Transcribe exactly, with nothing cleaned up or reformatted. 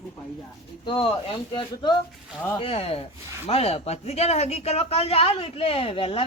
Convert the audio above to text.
એ તો એમ કહેતો હતો કે મારે ભત્રીજાને હગી કરવા કાલ જવાનું, એટલે વહેલા.